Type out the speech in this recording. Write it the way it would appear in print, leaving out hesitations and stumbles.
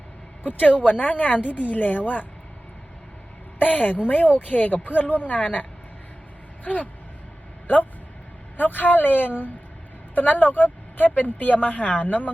กูเจอหัวหน้างานที่ดีแล้วอะ แต่กูไม่โอเคกับเพื่อนร่วมงานอะ ก็แบบ แล้วค่าแรง ตอนนั้นเราก็แค่เป็นเตรียมอาหารเนาะ